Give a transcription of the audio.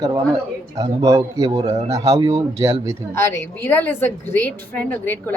કરવાનો અનુભવ કેવો રહ્યો અને how you gel with him? અરે, Viral is a great friend, a great.